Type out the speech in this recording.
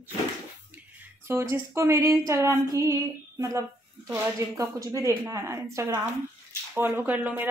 सो जिसको मेरी इंस्टाग्राम की मतलब थोड़ा जिम का कुछ भी देखना है ना, इंस्टाग्राम फॉलो कर लो मेरा।